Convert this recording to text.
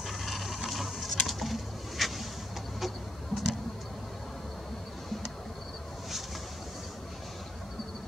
(no speech)